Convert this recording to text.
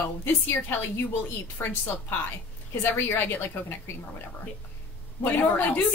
This year, Kelly, you will eat French silk pie. Because every year I get like coconut cream or whatever. Yeah. You normally do.